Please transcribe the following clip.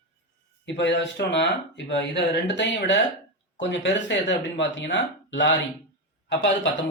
இப்போ இதை வச்சிட்டோம்னா, இப்போ இதை ரெண்டுத்தையும் விட கொஞ்சம் பெருசு எது அப்படின்னு பார்த்தீங்கன்னா லாரி. அப்போ அது 19.